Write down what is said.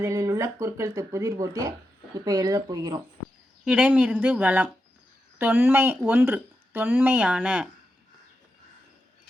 இதழில் உள்ள குறுக்கெழுத்து புதிர் போட்டியை இப்போ எழுதப் போகிறோம். இடமிருந்து வலம். தொன்மை 1 தொன்மையான.